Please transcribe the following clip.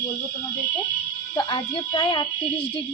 বলবো তোমাদেরকে। তো আজকে প্রায় 38 ডিগ্রি।